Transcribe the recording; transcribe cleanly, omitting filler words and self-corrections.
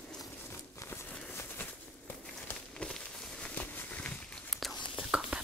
So, willkommen beim